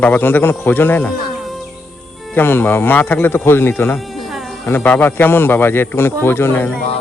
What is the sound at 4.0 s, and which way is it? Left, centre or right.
Music, centre.